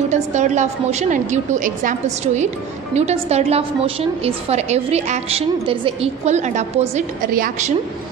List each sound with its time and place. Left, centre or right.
0.1 s a woman's voice: right